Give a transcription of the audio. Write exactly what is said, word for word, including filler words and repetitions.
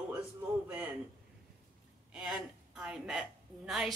Was move in. And I met nice.